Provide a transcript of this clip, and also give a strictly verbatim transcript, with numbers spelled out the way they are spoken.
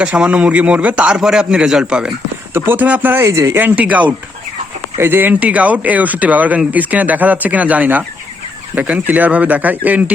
সামান্য মুরগি মরবে, তারপরে আপনি রেজাল্ট পাবেন। তো প্রথমে আপনারা এই যে অ্যান্টি গাউট, এই যে অ্যান্টি গাউট এই ওষুধটি ব্যবহার করেন। স্ক্রিনে দেখা যাচ্ছে কিনা জানি না, দেখেন ক্লিয়ারভাবে দেখায় অ্যান্টি।